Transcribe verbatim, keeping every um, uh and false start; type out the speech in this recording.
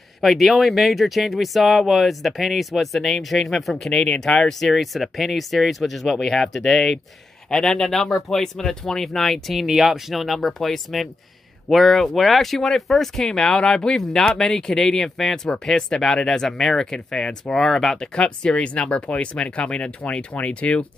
Like, the only major change we saw was the Pennies was the name changement from Canadian Tire Series to the Penny Series, which is what we have today. And then the number placement of twenty nineteen, the optional number placement, where, where actually when it first came out, I believe not many Canadian fans were pissed about it as American fans were about the Cup Series number placement coming in twenty twenty-two.